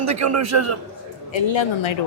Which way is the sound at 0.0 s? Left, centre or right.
Right.